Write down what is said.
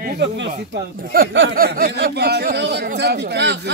בובה כבר סיפרת. קצת.